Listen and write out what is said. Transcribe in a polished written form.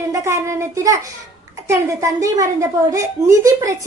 இருந்த காரணத்தினால் தனது தந்தை மறைந்த போது நிதி பிரச்சனை.